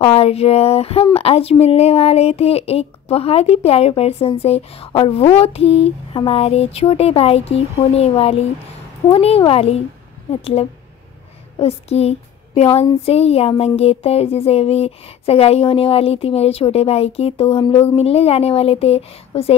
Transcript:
और हम आज मिलने वाले थे एक बहुत ही प्यारे पर्सन से, और वो थी हमारे छोटे भाई की होने वाली मतलब उसकी फियांसे या मंगेतर, जिसे अभी सगाई होने वाली थी मेरे छोटे भाई की। तो हम लोग मिलने जाने वाले थे उसे।